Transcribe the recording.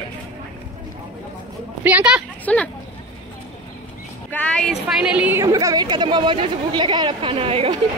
प्रियंका सुनना। Guys finally हम लोग का वेट खत्म हुआ, बहुत जोर से भूख लगा है, अब खाना आएगा।